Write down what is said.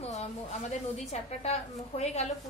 আমাদের নদী চ্যাপ্টারটা হয়ে গেল।